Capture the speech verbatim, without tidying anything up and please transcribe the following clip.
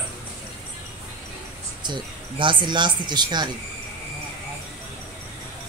چې داسې لاس ته چې ښکاري.